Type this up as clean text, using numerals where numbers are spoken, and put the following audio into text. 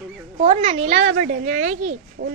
Phone ना नहीं लावे बड़े न्याणे की।